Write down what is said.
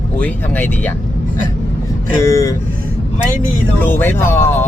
อุ๊ยทำไงดีอ่ะ คือ ไม่มีรู รูไม่พอ